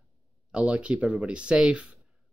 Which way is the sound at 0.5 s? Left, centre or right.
Right.